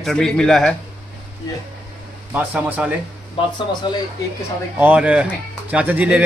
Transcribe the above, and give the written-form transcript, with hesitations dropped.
Turmeric मिला है, बादशाह मसाले, बादशाह मसाले एक के साथ एक। और चाचा जी ले रहे।